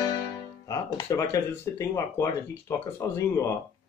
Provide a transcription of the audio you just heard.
Tá? Observar que às vezes você tem um acorde aqui que toca sozinho, ó.